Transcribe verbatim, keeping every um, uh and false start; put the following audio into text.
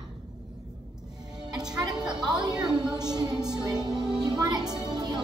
And try to put all your emotion into it. You want it to feel